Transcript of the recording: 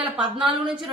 2014 నుంచి.